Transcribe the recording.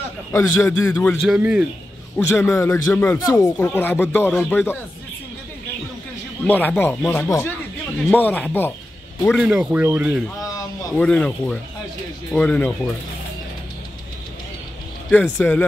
الجديد والجميل وجمالك جمال سوق القرعة بالدار البيضاء. مرحبا مرحبا مرحبا. ورينا أخويا، وريني ورينا أخويا، ورينا أخويا. يا سلام.